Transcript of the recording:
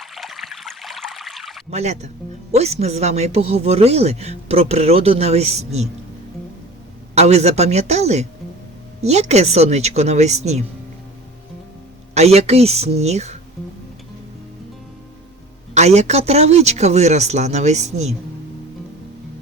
Малята, ось ми з вами і поговорили про природу навесні. А ви запам'ятали, яке сонечко навесні? А який сніг? А яка травичка виросла навесні?